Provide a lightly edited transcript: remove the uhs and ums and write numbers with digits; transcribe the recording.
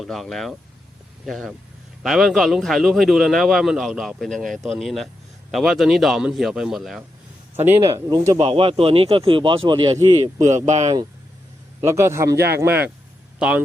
ดอกแล้ว นะครับหลายวันก่อนลุงถ่ายรูปให้ดูแล้วนะว่ามันออกดอกเป็นยังไงตัวนี้นะแต่ว่าตัวนี้ดอกมันเหี่ยวไปหมดแล้ว คราวนี้เนี่ยลุงจะบอกว่าตัวนี้ก็คือบอสวอเรียที่เปลือกบาง แล้วก็ทำยากมากตอน